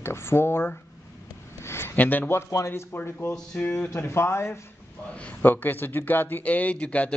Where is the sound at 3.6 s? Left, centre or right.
Left.